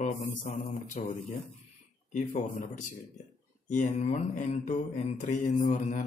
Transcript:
Problems ആണ് നമുക്ക് ചോദിക്കുക. ഈ ഫോർമുല പഠിച്ചു വയ്ക്കുക. ഈ N1, N2, N3 എന്ന് പറഞ്ഞാൽ.